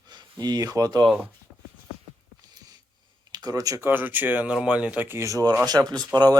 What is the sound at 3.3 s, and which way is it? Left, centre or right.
Speech, right.